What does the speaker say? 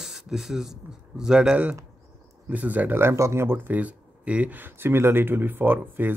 This is ZL, this is ZL. I am talking about phase A. Similarly, it will be for phase.